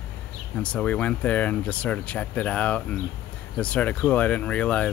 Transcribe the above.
And so we went there and just sort of checked it out, and it was sort of cool. I didn't realize